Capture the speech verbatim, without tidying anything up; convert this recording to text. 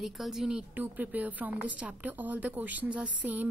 Numericals you need to prepare from this chapter. All the questions are same.